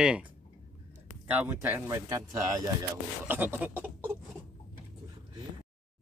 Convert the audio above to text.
Kamu jangan mainkan saya kamu.